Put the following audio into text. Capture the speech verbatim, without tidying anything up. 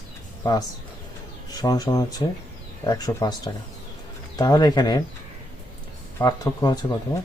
পাঁচ সমান সমান হচ্ছে একশো পাঁচ টাকা। তাহলে এখানে পার্থক্য হচ্ছে কত?